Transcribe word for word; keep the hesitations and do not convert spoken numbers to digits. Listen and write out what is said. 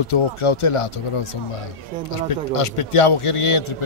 Molto cautelato, però insomma aspe- aspettiamo che rientri.